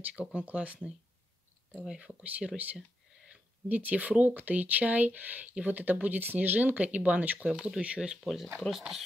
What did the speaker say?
Видите, как он классный. Давай, фокусируйся. Видите, и фрукты, и чай. И вот это будет снежинка, и баночку я буду еще использовать. Просто.